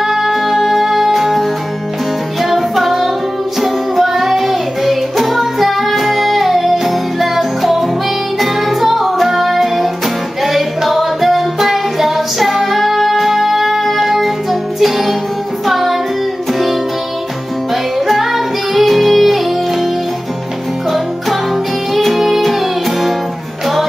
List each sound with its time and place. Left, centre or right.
0.0 s music: centre
17.9 s music: centre
21.9 s music: centre